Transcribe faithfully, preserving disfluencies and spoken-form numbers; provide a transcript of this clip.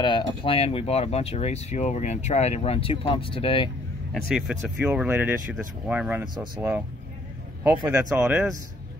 A, a plan. We bought a bunch of race fuel. We're gonna try to run two pumps today and see if it's a fuel related issue. That's why I'm running so slow. Hopefully that's all it is.